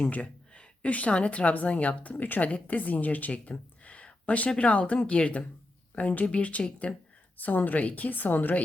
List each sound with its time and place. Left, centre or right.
0.0 s a woman's voice: left
7.3 s a woman's voice: left